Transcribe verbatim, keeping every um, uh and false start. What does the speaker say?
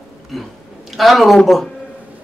Akanoromba.